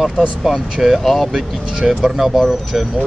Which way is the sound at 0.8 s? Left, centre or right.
Centre.